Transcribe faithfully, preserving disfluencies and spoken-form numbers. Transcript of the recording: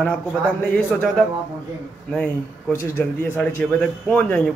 आपको पता हमने यही सोचा था, नहीं कोशिश जल्दी है, साढ़े छः बजे तक पहुंच जाएंगे।